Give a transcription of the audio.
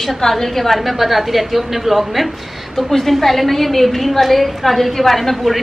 काजल के बारे में बताती रहती हूँ अपने व्लॉग में। तो कुछ दिन पहले मैं ये मेबलिन वाले काजल के बारे में बोल रही।